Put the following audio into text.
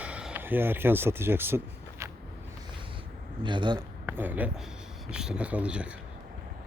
Ya erken satacaksın ya da öyle üstüne kalacak.